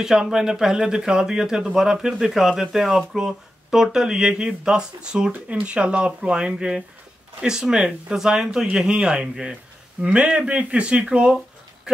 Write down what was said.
शान भाई ने पहले दिखा दिए थे, दोबारा फिर दिखा देते हैं आपको। टोटल यही 10 सूट इंशाल्लाह आपको आएंगे। इसमें डिज़ाइन तो यही आएंगे, मैं भी किसी को।